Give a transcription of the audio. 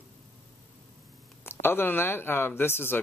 Other than that, this is a